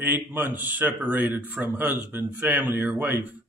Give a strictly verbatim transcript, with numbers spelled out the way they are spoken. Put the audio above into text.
Eight months separated from husband, family, or wife.